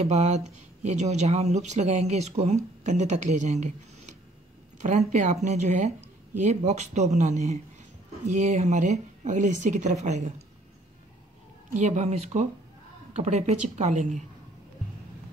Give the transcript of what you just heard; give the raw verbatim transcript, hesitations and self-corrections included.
बाद ये जो जहाँ हम लूप्स लगाएंगे इसको हम कंधे तक ले जाएंगे। फ्रंट पे आपने जो है ये बॉक्स दो बनाने हैं, ये हमारे अगले हिस्से की तरफ आएगा। ये अब हम इसको कपड़े पे चिपका लेंगे।